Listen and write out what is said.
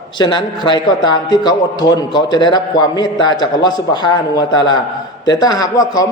ฉะนั้นใครก็ตามที่เขาอดทนเขาจะได้รับความเมตตาจากอัลลอฮฺซุบฮานะฮูวะตะอาลาแต่ถ้าหากว่าเขา